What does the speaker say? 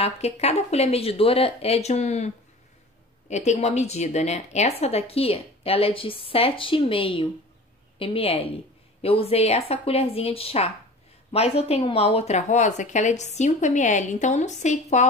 Porque cada colher medidora é de um... Tem uma medida, né? Essa daqui, ela é de 7,5 ml. Eu usei essa colherzinha de chá. Mas eu tenho uma outra rosa que ela é de 5 ml. Então, eu não sei qual.